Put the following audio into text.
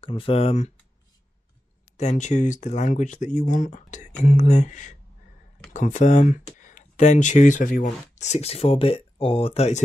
Confirm. Then choose the language that you want, to English. Confirm. Then choose whether you want 64-bit or 32.